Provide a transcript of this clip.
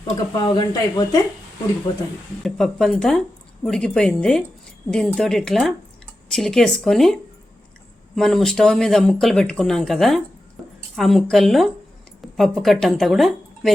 ఒక పావు గంట అయిపోతే ఉడికిపోతాయి. పప్పు అంతా ఉడికిపోయింది. దీంతో ఇట్లా చిలికేసుకొని మనము స్టవ్ మీద ముక్కలు పెట్టుకున్నాం కదా, ఆ ముక్కల్లో పప్పు కట్టంతా కూడా.